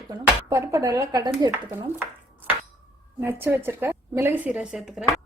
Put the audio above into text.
பருப்பை நல்லா கடைஞ்சி எடுத்துக்கணும். நச்சு வச்சுருக்க மிளகு சீரகம் சேர்த்துக்கிறேன்.